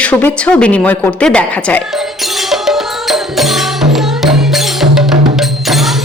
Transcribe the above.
শুভেচ্ছা বিনিময় করতে দেখা যায়।